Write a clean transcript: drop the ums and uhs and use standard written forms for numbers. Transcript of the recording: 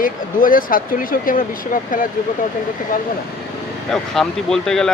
2047-এও কি আমরা বিশ্বকাপ খেলার যোগ্যতা অর্জন করতে পারবো না? দেখো, খামতি বলতে গেলে।